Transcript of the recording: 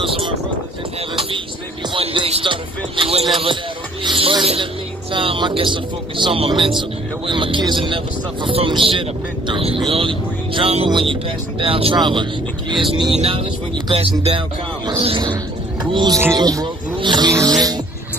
My brothers and having peace. Maybe one day start a family, whenever that'll be. But in the meantime, I guess I focus on my mental. That way my kids will never suffer from the shit I've been through. You only breed drama when you passing down trauma. And kids need knowledge when you passing down commas. Rules getting broke, moves being made.